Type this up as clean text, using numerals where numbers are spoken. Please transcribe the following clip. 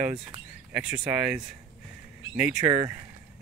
Exercise, nature.